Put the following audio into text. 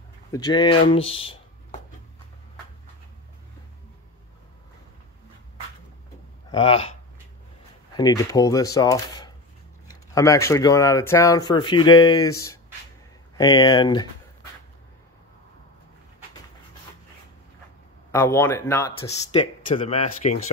The jambs. I need to pull this off. I'm actually going out of town for a few days and I want it not to stick to the masking, so